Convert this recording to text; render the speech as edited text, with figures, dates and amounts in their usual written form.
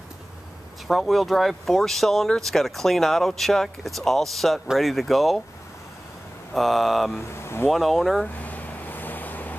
It's front wheel drive, 4-cylinder. It's got a clean auto check. It's all set, ready to go. One owner.